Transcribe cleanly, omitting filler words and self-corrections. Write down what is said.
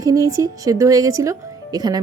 নিয়েছি সেদ্ধ হয়ে গেছিলো। এখানে।